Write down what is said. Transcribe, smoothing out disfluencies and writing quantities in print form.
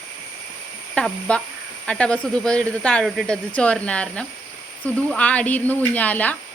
ടബ്ബ, ആ ടബ്ബ സുധു എടുത്ത് താഴോട്ടിട്ടത് ചോരണ കാരണം സുധു ആടിയിരുന്ന് ഊഞ്ഞാല.